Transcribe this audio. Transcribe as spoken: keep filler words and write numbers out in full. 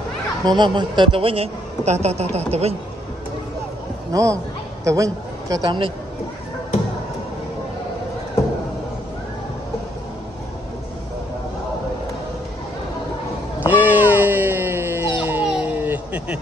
មកមកមកទៅទៅវិញហ៎តោះតោះតោះតោះទៅវិញណូទៅវិញចូលតាមនេះយេ។